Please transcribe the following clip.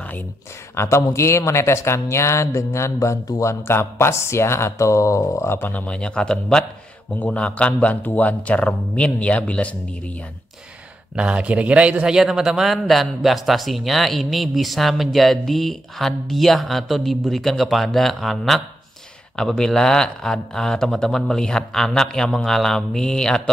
Lain. Atau mungkin meneteskannya dengan bantuan kapas ya, atau apa namanya cotton bud, menggunakan bantuan cermin ya bila sendirian. Nah, kira-kira itu saja teman-teman, dan pastinya ini bisa menjadi hadiah atau diberikan kepada anak apabila teman-teman melihat anak yang mengalami atau